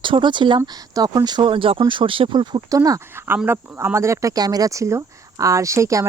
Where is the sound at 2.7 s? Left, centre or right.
Right.